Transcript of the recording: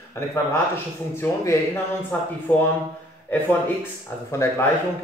Eine quadratische Funktion, wir erinnern uns, hat die Form f von x, also von der Gleichung